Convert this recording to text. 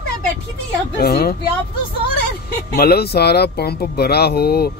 मैं बैठी थी यहाँ पे सीट पे, आप तो सो रहे थे। मतलब सारा पंप भरा हो।